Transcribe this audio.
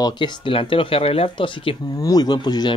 Que es delantero GRL alto, así que es muy buen posicionamiento.